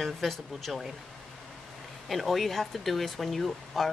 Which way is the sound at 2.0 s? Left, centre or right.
Centre.